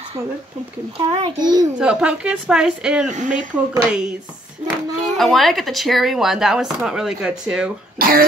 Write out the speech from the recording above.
Smell good? Pumpkin. So pumpkin spice and maple glaze. I want to get the cherry one. That one smelled really good too.